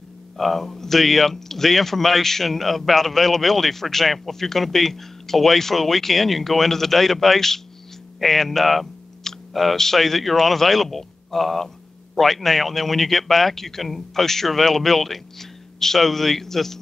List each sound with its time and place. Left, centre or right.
0.4 s speech: centre